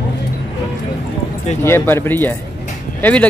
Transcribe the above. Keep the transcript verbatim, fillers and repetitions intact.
ये बर्बरी है, ये भी।